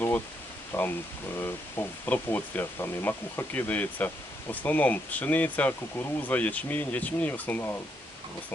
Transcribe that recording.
Там в пропорціях там і макуха кидається. В основному пшениця, кукуруза, ячмінь. Ячмінь основна.